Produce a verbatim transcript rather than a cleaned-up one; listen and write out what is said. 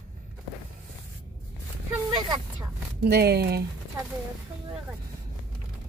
선물 같아. 네. 저도 이거 선물 같아.